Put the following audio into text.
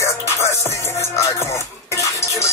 Got the pot sticking. Alright, come on.